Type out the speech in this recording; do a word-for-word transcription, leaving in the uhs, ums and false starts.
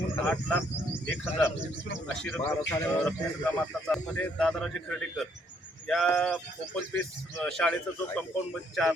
आठ लाख एक हजार अशी रक्कम अ, रकमेचं काम आता चालमध्ये दादाराजे खर्डेकर या ओपन स्पेस शाळेचा जो कंपाऊंडमध्ये चार.